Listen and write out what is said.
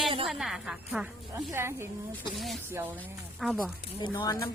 ขนาดค่ะ ค่ะ ตอนที่เห็นเป็นงูเขียวเลย เอาบ่ ไปนอนน้ำ